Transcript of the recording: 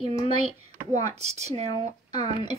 You might want to know. If